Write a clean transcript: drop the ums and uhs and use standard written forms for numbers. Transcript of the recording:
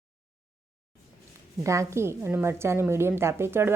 ઢાંકી અને મરચાંને મીડિયમ તાપે ચડવા.